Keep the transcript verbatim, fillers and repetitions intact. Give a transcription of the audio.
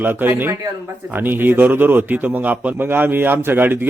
काही नाही. आणि ही गरोदर होती, तर मग आपण मग आम्ही आमच्या गाडीत.